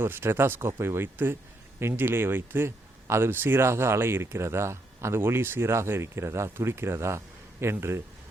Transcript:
ஒரு ஸ்டெதாஸ்கோப்பை வைத்து நெஞ்சிலே வைத்து அதில் சீராக அலை இருக்கிறதா, அந்த ஒலி சீராக இருக்கிறதா, துடிக்கிறதா என்று.